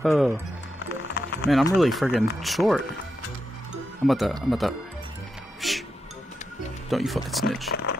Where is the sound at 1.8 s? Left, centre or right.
Centre.